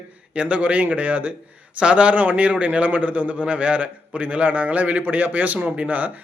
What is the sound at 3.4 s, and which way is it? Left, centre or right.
A man's voice, right.